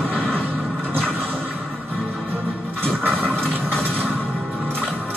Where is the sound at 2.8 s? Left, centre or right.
Left.